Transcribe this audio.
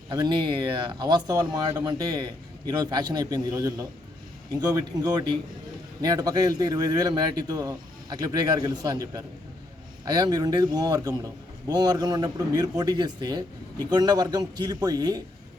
అవన్నీ అవాస్తవాలు మారడం అంటే ఈరోజు ఫ్యాషన్ అయిపోయింది ఈ రోజుల్లో. ఇంకొకటి నేను అటు పక్క వెళ్తే 25,000 మెజార్టీతో అఖిలప్రియ గారు గెలుస్తా అని చెప్పారు. అయ్యా, మీరు ఉండేది భూమవర్గంలో ఉన్నప్పుడు మీరు పోటీ చేస్తే ఇక్కడున్న వర్గం చీలిపోయి